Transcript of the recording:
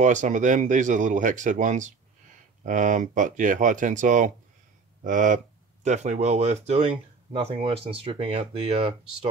Buy some of them. These are the little hexhead ones, but yeah, high tensile, definitely well worth doing. Nothing worse than stripping out the stock.